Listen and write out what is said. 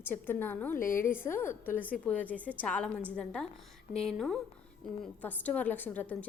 చెప్తున్నాను, లేడీస్ తులసి పూజ చేస్తే చాలా మంచిదంట. నేను ఫస్ట్ వరలక్ష్మి వ్రతం.